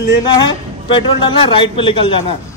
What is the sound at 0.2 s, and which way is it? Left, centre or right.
A man's voice, centre.